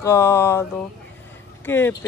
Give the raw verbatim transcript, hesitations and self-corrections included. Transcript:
Pecado. Qué